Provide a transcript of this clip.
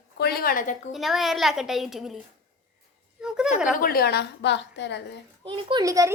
കൊള്ളി വേണോ ചക്കു? നിന്നെ വൈറലാക്കട്ടെ യൂട്യൂബിൽ. നോക്ക്. ചക്കുവിന് കൊള്ളി വേണോ? ബാ, തരാതെ. ഇനി കൊള്ളിക്കറി.